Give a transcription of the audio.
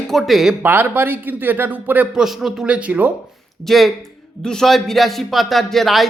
হাইকোর্টে বারবারই কিন্তু এটার উপরে প্রশ্ন তুলেছিল যে 282 পাতার যে রায়।